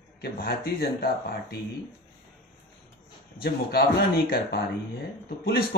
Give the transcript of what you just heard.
कि भारतीय जनता पार्टी जब मुकाबला नहीं कर पा रही है तो पुलिस को।